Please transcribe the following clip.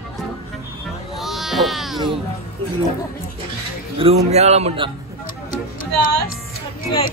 گروم ویاہ والا منڈا۔